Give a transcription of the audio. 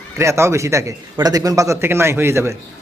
ক্রেতাও বেশি থাকে, ওটা দেখবেন বাজার থেকে নাই হয়ে যাবে।